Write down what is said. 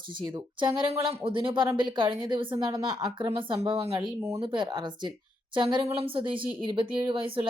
ചെയ്തു. ചങ്ങരംകുളം ഉദിനുപറമ്പിൽ കഴിഞ്ഞ ദിവസം നടന്ന അക്രമ സംഭവങ്ങളിൽ 3 പേർ അറസ്റ്റിൽ. ചങ്ങരംകുളം സ്വദേശി 27 വയസ്സുള്ള